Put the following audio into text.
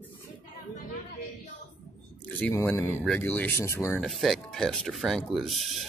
Because even when the regulations were in effect, Pastor Frank was